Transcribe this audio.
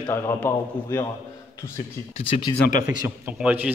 Tu n'arriveras pas à recouvrir toutes ces petites imperfections. Donc on va utiliser